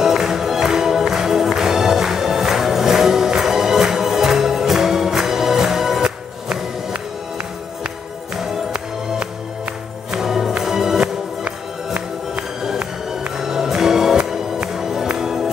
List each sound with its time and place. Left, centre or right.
0.0 s music: centre
10.2 s music: centre
11.4 s music: right
13.1 s music: centre